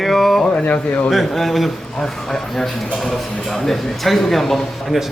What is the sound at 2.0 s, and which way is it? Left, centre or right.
Speech, centre.